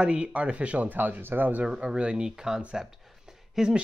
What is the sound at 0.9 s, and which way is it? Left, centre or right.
Speech, right.